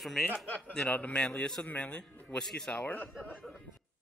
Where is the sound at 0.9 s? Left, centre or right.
Left.